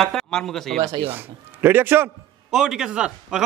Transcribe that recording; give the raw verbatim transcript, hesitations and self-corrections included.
আমার মুখে চাইয়া। Ready, action. ও ঠিক আছে স্যার।